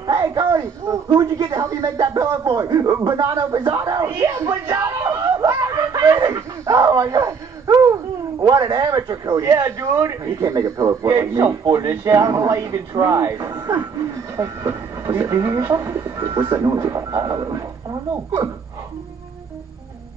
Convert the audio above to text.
Hey, Cody, who'd you get to help you make that pillow fort? Bonanno Pisano? Yeah, Pisano! Oh, my God. What an amateur, Cody. Yeah, dude. You can't make a pillow fort like me. Yeah, you're so foolish. Yeah, I don't know why you even tried. Wait, do you hear something? What's that noise? I don't know.